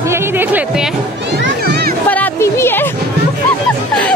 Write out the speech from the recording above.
यही देख लेते हैं, पराती भी है।